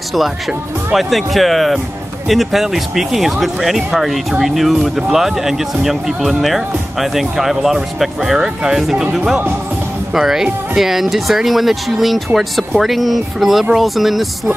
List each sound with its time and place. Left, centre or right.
0.9 s speech: centre